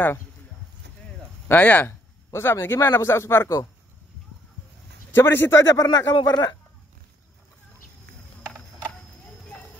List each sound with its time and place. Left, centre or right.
1.5 s speech: centre
1.9 s speech: left
5.1 s a man's voice: left
5.8 s speech: left